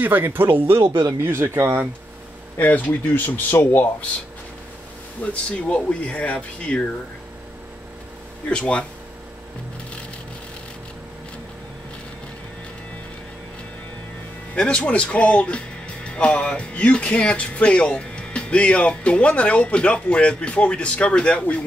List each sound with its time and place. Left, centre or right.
0.0 s speech: right
2.5 s speech: left
5.2 s speech: left
8.5 s speech: left
14.5 s speech: left